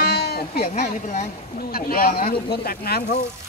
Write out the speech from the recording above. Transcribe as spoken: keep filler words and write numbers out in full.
ผมเปียกให้ไม่เป็นไรผมลองนะ ลูกคนตักน้ำเขา